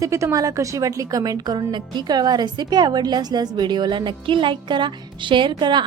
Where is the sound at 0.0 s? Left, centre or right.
Right.